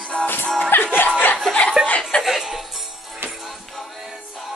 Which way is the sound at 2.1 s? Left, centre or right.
Left.